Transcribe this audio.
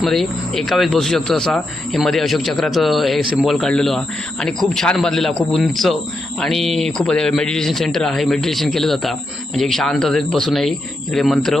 मध्ये एका वेळेस बसू शकतो असा. हे मध्ये अशोक चक्राचं हे सिम्बॉल काढलेलं आहे आणि खूप छान बांधलेला, खूप उंच आणि खूप मेडिटेशन सेंटर आहे. मेडिटेशन केलं जातं, म्हणजे एक शांततेत बसूनही इकडे मंत्र.